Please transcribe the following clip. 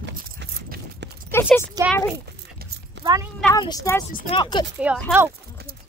This is scary. Running down the stairs is not good for your health.